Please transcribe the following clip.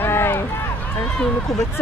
אנחנו מקובצות.